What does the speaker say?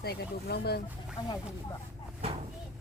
ใส่กระดุมลองเบิ่ง เอาใหญ่ขึ้นอีกบ่